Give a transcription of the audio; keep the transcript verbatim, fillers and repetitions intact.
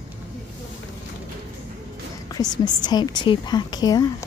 Christmas tape two pack here.